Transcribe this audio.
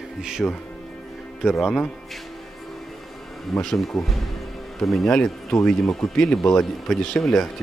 Еще Террано. Машинку поменяли. Ту, видимо, купили, была подешевле.